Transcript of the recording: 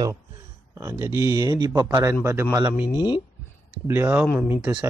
Jadi di paparan pada malam ini beliau meminta saya.